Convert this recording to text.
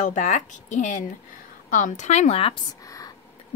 Back in time lapse.